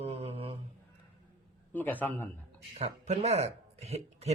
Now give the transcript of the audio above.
ม มันก็ซ้ำนั่นน่ะ ครับ เพิ่นมาเห็น